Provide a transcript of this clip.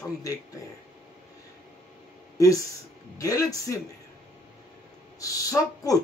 हम देखते हैं इस गैलेक्सी में सब कुछ।